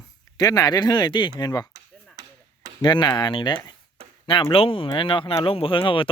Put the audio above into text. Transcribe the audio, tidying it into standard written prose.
เดือนหน้าเดือนเฮ้ยติแม่นบ่ เดือนหน้านี่แหละ เดือนหน้านี่แหละ น้ำลงเนาะ น้ำลงบ่เฮิงเฮาก็